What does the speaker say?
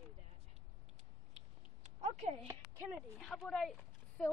Do that. Okay, Kennedy, how about I film?